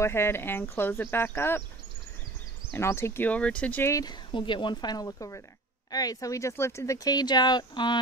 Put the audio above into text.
Go ahead and close it back up, and I'll take you over to Jaide. We'll get one final look over there. All right, so we just lifted the cage out.